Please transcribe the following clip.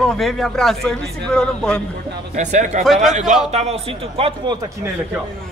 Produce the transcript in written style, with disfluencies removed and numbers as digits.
Veio, me abraçou e me segurou no banco. É sério, cara, tava igual, tava o cinto 4 pontos aqui nele, aqui, ó.